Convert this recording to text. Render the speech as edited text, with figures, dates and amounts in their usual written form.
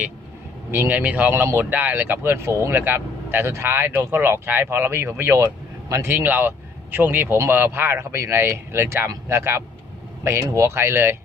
มีเงินมีทองเราหมดได้เลยกับเพื่อนฝูงเลยครับ แต่สุดท้ายโดนเขาหลอกใช้พอเราไม่มีผลประโยชน์ มันทิ้งเราช่วงที่ผมพลาดเข้าไปอยู่ในเรือนจำนะครับ ไม่เห็นหัวใครเลย